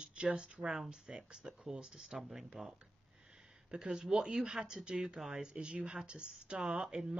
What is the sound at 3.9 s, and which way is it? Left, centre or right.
A woman's voice, centre.